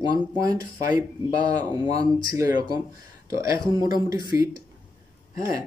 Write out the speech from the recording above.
1.5 বা 1 ছিল এরকম, তো এখন মোটামুটি ফিট। হ্যাঁ।